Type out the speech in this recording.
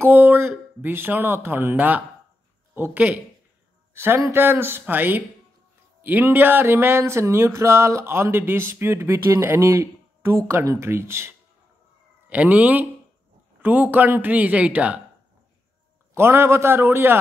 Cold, ଭୀଷଣ ଥଣ୍ଡା। Okay, sentence 5. India remains neutral on the dispute between any two countries. Any two countries, ଏଇଟା କ'ଣ ହେବ ତାର ଓଡ଼ିଆ?